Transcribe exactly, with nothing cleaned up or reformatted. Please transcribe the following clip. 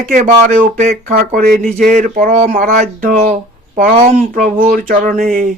একেবারে উপেক্ষা করে নিজের পরম আরাধ্য পরম প্রভুর চরণে।